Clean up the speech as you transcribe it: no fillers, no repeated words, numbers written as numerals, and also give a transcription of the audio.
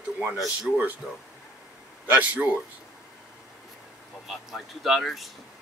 The one that's yours, though. That's yours. Well, my two daughters.